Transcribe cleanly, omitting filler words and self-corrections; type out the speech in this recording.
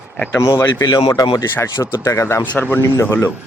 একটা মোবাইল পেলেও মোটামুটি 60-70 টাকা দাম সর্বনিম্ন হলেও।